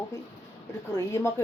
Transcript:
ഒരു ക്രീമൊക്കെ.